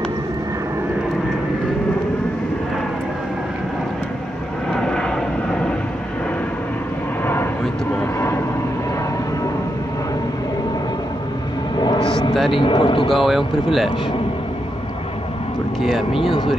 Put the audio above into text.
Muito bom. Estar em Portugal é um privilégio, porque as minhas origens.